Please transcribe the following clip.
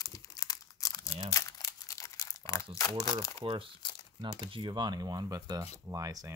Yeah. Boss's Order, of course, not the Giovanni one, but the Lysander.